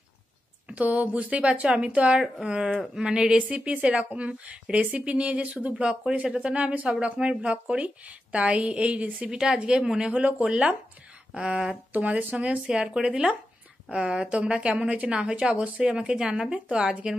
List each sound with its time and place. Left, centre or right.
0.7 s a woman's voice: right
5.9 s a woman's voice: centre